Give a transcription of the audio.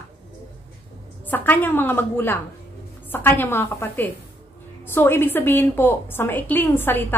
Sa kanyang mga magulang, sa kanyang mga kapatid. So, ibig sabihin po, sa maikling salita,